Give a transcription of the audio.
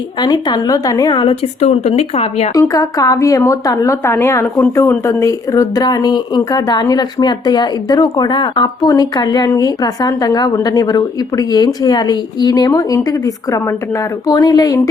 అని తనలో తనే ఆలోచిస్తూ ఉంటుంది కావ్య. ఇంకా కావ్య ఏమో తనలో తానే అనుకుంటూ ఉంటుంది, రుద్రాని ఇంకా ధాన్యలక్ష్మి అత్తయ్య ఇద్దరూ కూడా అప్పుని కళ్యాణ్ని ప్రశాంతంగా ఉండనివ్వరు. ఇప్పుడు ఏం చేయాలి? ఈయనేమో ఇంటికి తీసుకురమ్మంటున్నారు, పోనీలే ఇంటికి.